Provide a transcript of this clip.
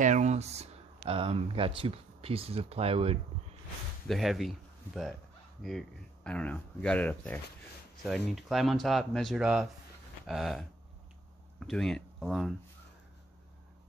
Panels. Got two pieces of plywood. They're heavy, but I don't know. I got it up there. So I need to climb on top, measure it off. Doing it alone.